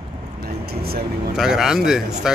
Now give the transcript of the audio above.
1971. Está grande, está.